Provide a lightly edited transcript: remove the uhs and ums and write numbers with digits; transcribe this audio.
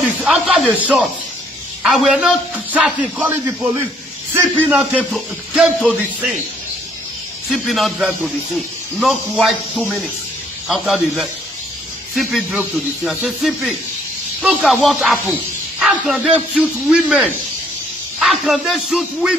After the shot, I were not shouting, calling the police. CP now came to the scene. CP now drive to the scene. Not quite 2 minutes after they left. CP drove to the scene. I said, "CP, look at what happened. How can they shoot women? How can they shoot women?"